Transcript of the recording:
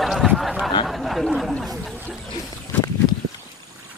Hah?